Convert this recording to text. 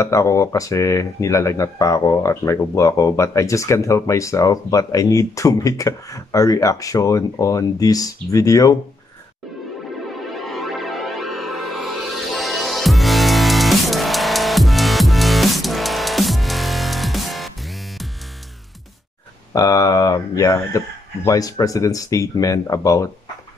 Ako kasi nilalagnat pa ako at may ubo ako, but I just can't help myself, but I need to make a reaction on this video. Yeah, the Vice President's statement about